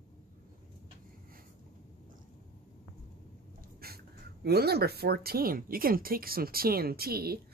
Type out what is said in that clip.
Rule number 14, you can take some TNT.